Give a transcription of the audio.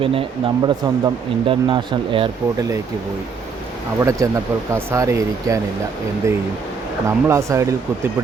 പിന്നെ നമ്മുടെ സ്വന്തം ഇന്റർനാഷണൽ എയർപോർട്ടിലേക്ക് പോയി. അവിടെ ചെന്നപ്പോൾ കസാര ഇരിക്കാനില്ല. എന്ത് ചെയ്യും? നമ്മൾ ആ സൈഡിൽ കുത്തിപ്പിടിച്ച്.